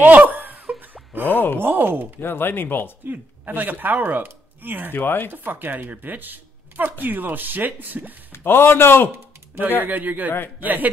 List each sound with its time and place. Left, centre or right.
0.0 s a sound: right
1.3 s a man's voice: left
1.6 s speech: right
2.1 s a man's voice: left
3.1 s speech: right
4.9 s a man's voice: left
5.3 s speech: right
8.3 s a man's voice: left
9.8 s speech: right